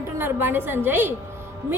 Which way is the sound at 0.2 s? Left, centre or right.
Right.